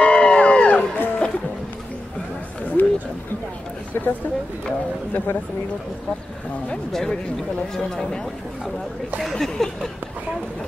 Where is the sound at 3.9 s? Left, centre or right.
Left.